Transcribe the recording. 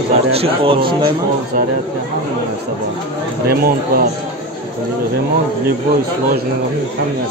Чехол shundaymi? Чехол, зарядка, hamma narsa bor. Ремонт bor. Ремонт любой сложный, hamma.